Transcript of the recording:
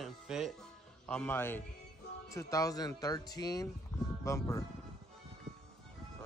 Fit on my 2013 bumper.